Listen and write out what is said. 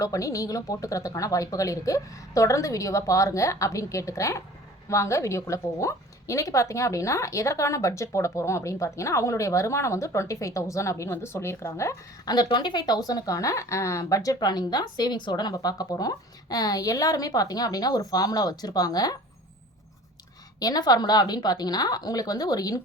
பண்ணி நீங்களும் போட்டுக்கிறதுக்கான வாய்ப்புகள் இருக்குது. தொடர்ந்து வீடியோவை பாருங்கள் அப்படின்னு கேட்டுக்கிறேன். வாங்க வீடியோக்குள்ளே போவோம். இன்றைக்கி பார்த்தீங்க அப்படின்னா எதற்கான பட்ஜெட் போட போகிறோம் அப்படின்னு பார்த்தீங்கன்னா, அவங்களுடைய வருமானம் வந்து 25,000 அப்படின்னு வந்து சொல்லியிருக்கிறாங்க. அந்த 25,000க்கான பட்ஜெட் பிளானிங் தான் சேவிங்ஸோட நம்ம பார்க்க போகிறோம். எல்லாருமே பார்த்தீங்க அப்படின்னா ஒரு ஃபார்முலா வச்சுருப்பாங்க. என்ன ஃபார்முலா அப்படின்னு பார்த்தீங்கன்னா, உங்களுக்கு வந்து ஒரு